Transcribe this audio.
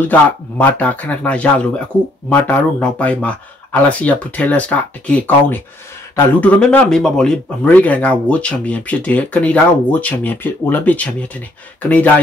ကမာတာခဏခဏရလို့ပဲအခုမာတာတို့နောက်ပိုင်းမှာ Alexia Putellas ကတကယ်ကောင်းတယ်။ဒါလူတော်တော်များများမေးမှာပေါ့လေ။ American က World Champion ဖြစ်တယ်၊ကနေဒါက World Champion ဖြစ် Olympic Champion ဖြစ်တယ်။ကနေဒါ။